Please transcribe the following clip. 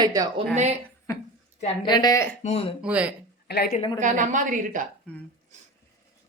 ലൈറ്റാ. 1, 2, 2, 3. 3. Light എല്ലാം കൂടെ. കാരണം അമ്മാതിരി ഇരുട്ടാ.